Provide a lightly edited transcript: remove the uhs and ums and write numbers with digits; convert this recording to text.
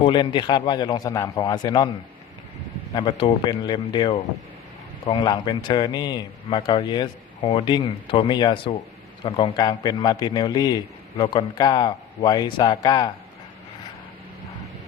ผู้เล่นที่คาดว่าจะลงสนามของอาร์เซนอล ในประตูเป็นเรมเดล กองหลังเป็นเชอร์นี่ มากัลเยส โฮลดิ้ง โทมิยาสุ ส่วนกองกลางเป็นมาร์ติเนลลี่ โลกอนก้า ไวท์ ซาก้า